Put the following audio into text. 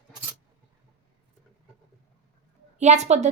याच पद्धतीने.